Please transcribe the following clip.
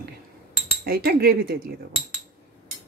এইটা গ্রেভিতে দিয়ে দেবো।